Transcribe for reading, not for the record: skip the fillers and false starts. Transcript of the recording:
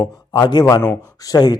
આગેવાનો સહિત.